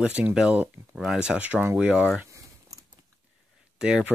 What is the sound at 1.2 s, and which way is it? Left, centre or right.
Speech, centre.